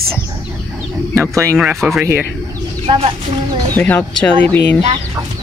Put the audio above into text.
Now playing rough over here. We helped Jelly Bean.